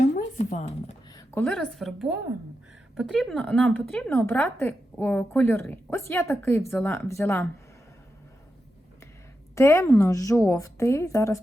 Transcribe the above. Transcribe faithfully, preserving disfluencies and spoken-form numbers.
Ми з вами, коли розфарбовуємо, потрібно, нам потрібно обрати о, кольори. Ось я такий взяла, взяла темно-жовтий, зараз.